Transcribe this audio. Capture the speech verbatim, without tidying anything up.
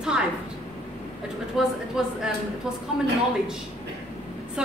Tithed. It, it was, it was, um, it was common knowledge. So.